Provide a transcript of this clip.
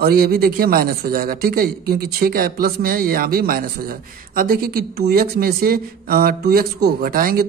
और ये भी देखिए माइनस हो जाएगा, ठीक है, क्योंकि 6 का प्लस में है, ये यहाँ भी माइनस हो जाएगा। अब देखिए कि 2x में से 2x को घटाएंगे।